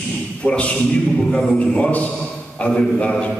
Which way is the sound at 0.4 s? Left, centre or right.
Centre.